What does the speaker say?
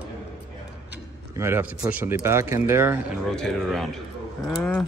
You might have to push on the back end there and rotate it around.